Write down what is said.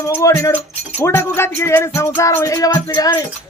మొగోడినడు. పూటకు గతికి లేని సంసారం చేయవచ్చు గాని.